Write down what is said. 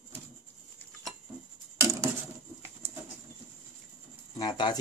หน้าตา